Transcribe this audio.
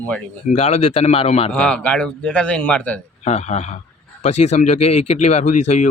ગાળો દેતા ને મારો મારતા? હા, ગાળો દેતા હતા ને મારતા હતા. હા હા હા પછી સમજો કે એ કેટલી વાર સુધી થયું?